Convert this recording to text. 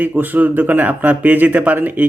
ওষুধের দোকানে আপনারা পেয়ে যেতে পারেন। এই।